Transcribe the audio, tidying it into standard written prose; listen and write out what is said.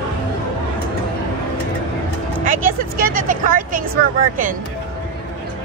I guess it's good that the card things weren't working.